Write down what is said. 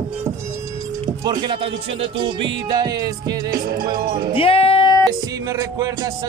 Porque la traducción de tu vida es que eres un huevón. ¡10! Si me recuerdas a